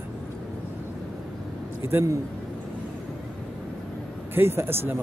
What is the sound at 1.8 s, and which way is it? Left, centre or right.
Speech, right.